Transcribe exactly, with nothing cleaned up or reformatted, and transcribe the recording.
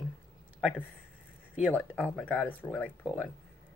I could feel it. Oh my God, it's really like pulling.